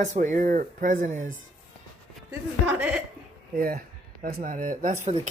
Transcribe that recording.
That's what your present is. This is not it. Yeah, that's not it. That's for the